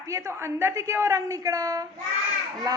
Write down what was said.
આપીએ તો અંદરથી કેવો રંગ નીકળે?